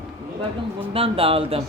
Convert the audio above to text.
Bakın bundan da aldım.